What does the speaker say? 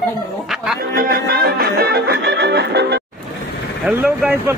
Hello guys.